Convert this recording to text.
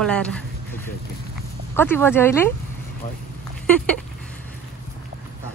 बोलाएर। कति बज्यो अहिले?